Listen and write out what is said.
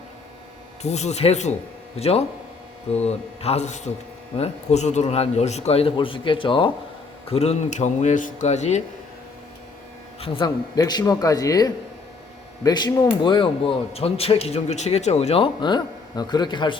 두 수, 세 수, 그죠? 그 다섯 수, 예? 고수들은 한 10수까지도 볼 수 있겠죠. 그런 경우의 수까지 항상 맥시멈까지. 맥시멈은 뭐예요? 뭐 전체 기존 교체겠죠, 그죠? 어? 그렇게 할 수.